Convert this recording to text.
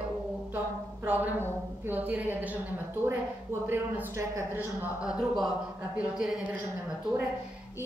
U tom programu pilotiranja državne mature u aprilu nas čeka drugo pilotiranje državne mature.